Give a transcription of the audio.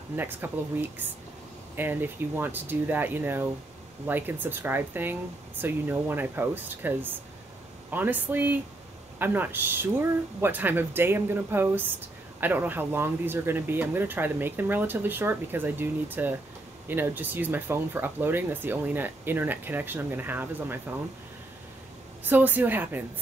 Next couple of weeks. And if you want to do that, you know, like and subscribe thing so you know when I post, because honestly, I'm not sure what time of day I'm going to post. I don't know how long these are going to be. I'm going to try to make them relatively short because I do need to, you know, just use my phone for uploading. That's the only internet connection I'm going to have is on my phone. So we'll see what happens.